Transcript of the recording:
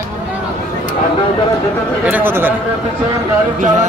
এটা কতখানি?